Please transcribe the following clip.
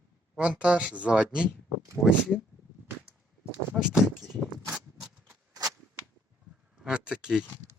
Вантаж задній. Ось він. Ось такий. Ось такий.